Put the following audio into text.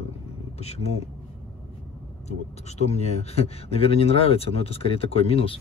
Почему, вот, что мне, наверное, не нравится, но это скорее такой минус.